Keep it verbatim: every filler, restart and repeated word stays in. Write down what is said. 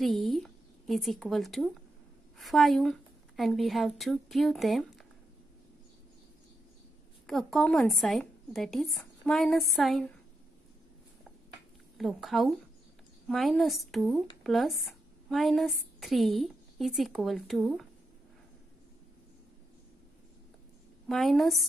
three is equal to five, and we have to give them a common sign, that is minus sign. Look how minus two plus minus three is equal to minus.